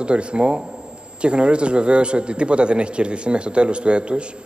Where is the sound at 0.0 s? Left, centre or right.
Right.